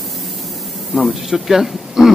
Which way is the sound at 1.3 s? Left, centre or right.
Centre.